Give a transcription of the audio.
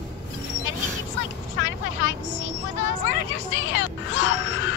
And he keeps, like, trying to play hide and seek with us. Where did you see him? Look!